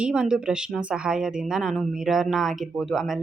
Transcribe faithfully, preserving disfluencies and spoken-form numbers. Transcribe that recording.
ಈ ಒಂದು ಬ್ರಷ್ನ ಸಹಾಯದಿಂದ ನಾನು ಮಿರರ್ನ ಆಗಿರ್ಬೋದು, ಆಮೇಲೆ.